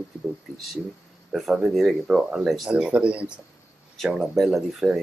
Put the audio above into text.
Tutti bruttissimi, per far vedere che però all'estero c'è una bella differenza.